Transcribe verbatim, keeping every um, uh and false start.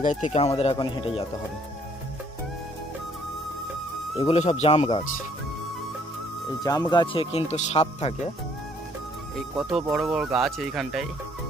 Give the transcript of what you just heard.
জায়গায় থেকে আমাদের এখন হেঁটে যেতে হবে। এগুলো সব জাম গাছ। এই জাম গাছে কিন্তু সাপ থাকে। এই কত বড় বড় গাছ এইখানটায়।